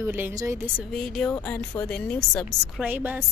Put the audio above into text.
You will enjoy this video, and for the new subscribers,